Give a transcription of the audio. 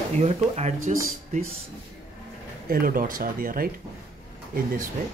You have to adjust this yellow dots are there, right, in this way.